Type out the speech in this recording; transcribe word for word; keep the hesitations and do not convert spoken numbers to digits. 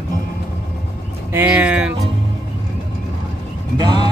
And.